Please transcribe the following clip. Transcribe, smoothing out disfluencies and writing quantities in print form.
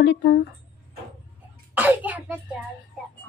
Ulit ha.